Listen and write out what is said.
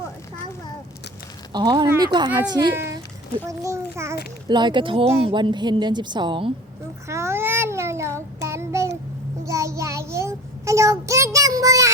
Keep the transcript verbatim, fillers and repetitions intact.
อ๋อ นั่นดีกว่าฮาชิ ลอยกระทงวันเพ็ญเดือนสิบสอง เขาหน้าหนองแต่เป็นใหญ่ๆยิ่งขนมเจ๊ดังโบราณ。